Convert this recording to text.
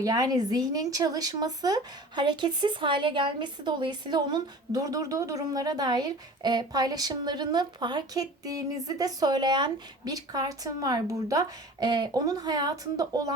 Yani zihnin çalışması hareketsiz hale gelmesi dolayısıyla onun durdurduğu durumlara dair paylaşımlarını fark ettiğinizi de söyleyen bir kartım var burada. Onun hayatında olan